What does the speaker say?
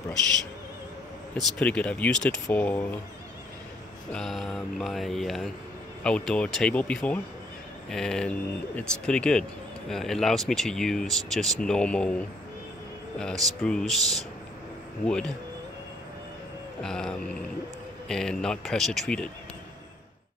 Brush. It's pretty good. I've used it for my outdoor table before, and it's pretty good. It allows me to use just normal spruce wood and not pressure treated.